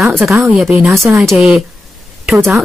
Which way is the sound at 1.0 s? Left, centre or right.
Right.